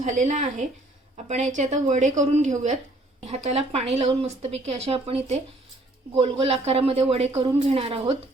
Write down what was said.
झालेला आहे. आपण याचे आता वडे करून घेऊयात. हाताला पाणी लावून मस्तपैकी असे आपण इथे गोल गोल आकारामध्ये वडे करून घेणार आहोत.